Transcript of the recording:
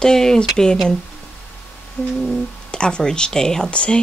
Today has been an average day, I'd say.